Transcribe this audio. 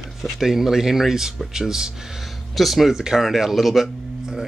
15 millihenries, which is just smooth the current out a little bit. I don't